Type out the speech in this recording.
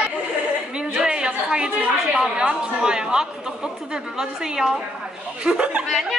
민주의 영상이 좋으시다면 좋아요와 구독 버튼을 눌러주세요. 안녕.